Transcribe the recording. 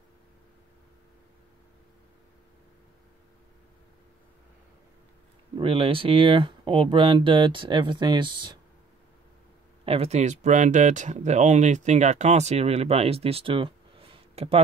Relays here, all branded, everything is branded. The only thing I can't see really branded is these two capacitors.